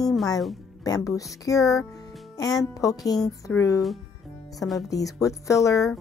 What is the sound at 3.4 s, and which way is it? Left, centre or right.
Speech, left.